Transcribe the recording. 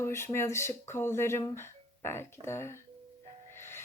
Kavuşmaya alışık kollarım belki de.